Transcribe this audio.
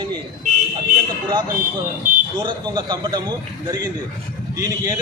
అత్యంత పురాతన క్రూరత్వంగా చంపటము జరిగింది. దీనికి.